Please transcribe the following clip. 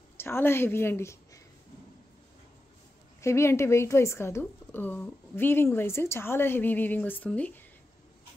చాలా హెవీ అండి. హెవీ అంటే వెయిట్ వైజ్ కాదు, వీవింగ్ వైజ్ చాలా హెవీ వీవింగ్ వస్తుంది.